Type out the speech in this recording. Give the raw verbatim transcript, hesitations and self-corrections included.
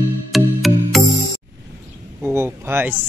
ओ भाई।